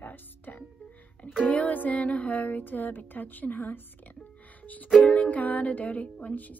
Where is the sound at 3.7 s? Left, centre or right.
Left.